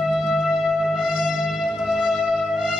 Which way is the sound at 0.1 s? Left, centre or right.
Centre.